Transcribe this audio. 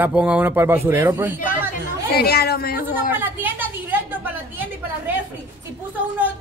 Ponga uno para el basurero, pues. Sería lo mejor. Puso uno para la tienda, directo para la tienda y para la refri. Si puso uno.